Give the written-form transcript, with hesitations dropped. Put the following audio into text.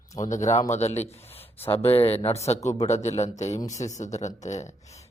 ಒಂದು ಗ್ರಾಮದಲ್ಲಿ ಸಭೆ ನಡ್ಸೋಕ್ಕೂ ಬಿಡೋದಿಲ್ಲಂತೆ, ಹಿಂಸಿಸಿದ್ರಂತೆ.